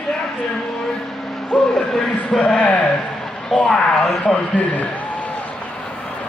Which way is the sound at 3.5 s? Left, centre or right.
Centre.